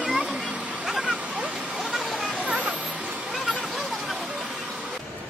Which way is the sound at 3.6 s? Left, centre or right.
Centre.